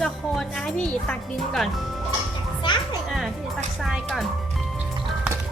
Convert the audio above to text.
ละคนอ่ะให้พี่หยีตักดินก่อน พี่หยีตักทรายก่อน